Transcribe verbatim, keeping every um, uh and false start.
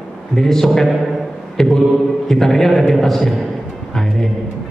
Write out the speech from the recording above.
Ini soket keyboard gitarnya ada di atasnya. Nah ini.